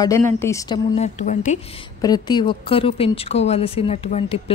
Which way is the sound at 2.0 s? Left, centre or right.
Centre.